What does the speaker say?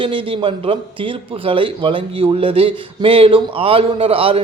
நீதிமன்றம் தீர்ப்புகளை வழங்கியுள்ளது. மேலும் ஆளுநர் ஆர்.